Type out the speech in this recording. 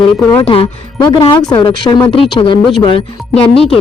पुरवठा व ग्राहक संरक्षण मंत्री छगन भुजबळ यांनी केले.